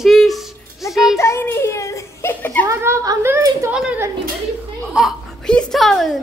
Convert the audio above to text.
Sheesh. Look how tiny he is. Shut up. I'm literally taller than you. What are you saying? Oh, he's taller than